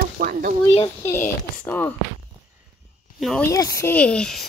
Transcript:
¿Cuándo voy a hacer eso? No voy a hacer eso.